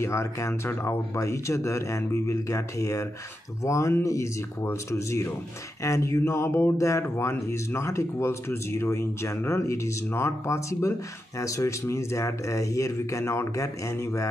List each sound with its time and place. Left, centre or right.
0.0 s speech: left